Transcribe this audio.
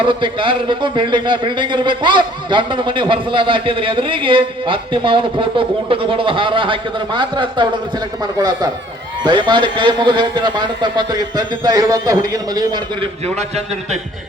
Maruti car ಇರ್ಬೇಕು, building building ಇರ್ಬೇಕು. ಗಂಡನ ಮನೆ ಹೊರಸಲಾದ ಹಾಕಿದ್ರೆ ಎದುರಿಗೆ ಅತ್ತಿ ಮಾವನ ಫೋಟೋ ಗೂಂಟಕ್ಕೆ ಬಡದ ಹಾರ ಹಾಕಿದ್ರೆ ಮಾತ್ರ ಅಂತ ಹುಡುಗರು ಸೆಲೆಕ್ಟ್ ಮಾಡ್ಕೊಳತ್ತಾರ. ದಯಮಾಡಿ ಕೈ ಮುಗಿದು ಹೇಳ್ತೀನಿ, ಮಾಡ ತಮ್ಮಂದ್ರಿಗೆ, ತಂದೆ ತಾಯಿ ಹೇಳುವಂತ ಹುಡುಗಿನ ಮದುವೆ ಮಾಡ್ಕೊರಿ, ನಿಮ್ ಜೀವನ ಚಂದ ಇರ್ತೈತಿ.